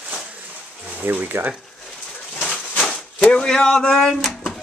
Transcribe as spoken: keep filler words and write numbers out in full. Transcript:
Here we go. Here we are then.